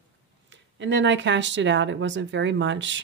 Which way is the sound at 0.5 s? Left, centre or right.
Right.